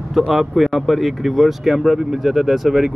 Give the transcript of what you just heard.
तो आपको यहाँ पर एक रिवर्स कैमरा भी मिल जाता है। That's a very